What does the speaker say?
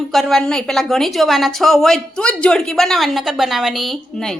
કરવાનું નહીં. પેલા ગણી જોવાના, 6 હોય તો જ જોડકી બનાવવાની, નકર બનાવવાની નહીં.